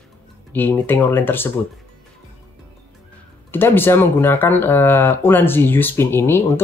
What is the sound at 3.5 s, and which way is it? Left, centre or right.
Speech, centre.